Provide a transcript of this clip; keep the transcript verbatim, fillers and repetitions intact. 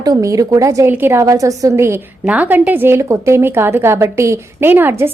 మీరు కూడా జైలుకి రావాల్సి వస్తుంది. నాకంటే జైలు కొత్తేమీ కాదు కాబట్టి నేను అడ్జస్ట్.